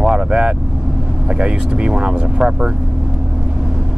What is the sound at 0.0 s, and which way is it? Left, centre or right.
Vehicle, centre.